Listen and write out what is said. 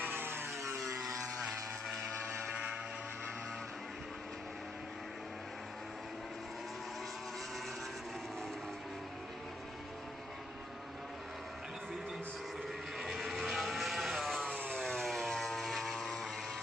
Einer fehlt uns tatsächlich auch.